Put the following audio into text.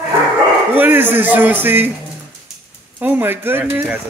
What is this, Zeusy? Oh my goodness. All right, you guys,